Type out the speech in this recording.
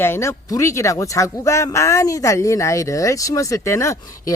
아이는 불익이라고 자구가 많이 달린 아이를 심었을 때는